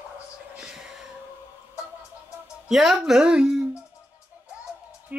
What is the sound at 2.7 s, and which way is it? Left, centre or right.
Speech, centre.